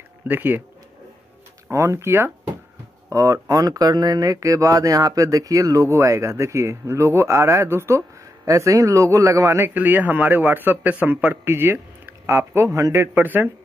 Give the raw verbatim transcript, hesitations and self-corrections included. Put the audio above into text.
देखिए ऑन किया और ऑन करने के बाद यहाँ पे देखिए लोगो आएगा। देखिए लोगो आ रहा है दोस्तों। ऐसे ही लोगो लगवाने के लिए हमारे व्हाट्सएप पे संपर्क कीजिए, आपको हंड्रेड परसेंट।